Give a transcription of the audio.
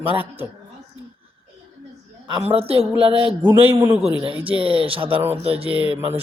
মারাত্মক। আমরা তো এগুলারে গুনাই মনে করি না। এই যে সাধারণত যে মানুষ।